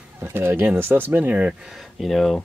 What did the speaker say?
Again, this stuff's been here, you know,